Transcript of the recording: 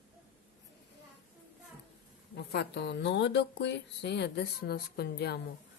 Ho fatto un nodo qui, sì, adesso nascondiamo.